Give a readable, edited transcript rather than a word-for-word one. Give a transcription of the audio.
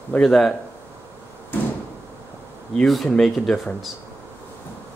Look at that. You can make a difference.